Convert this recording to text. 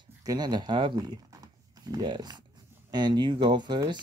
Gonna the hobby. Yes. And you go first.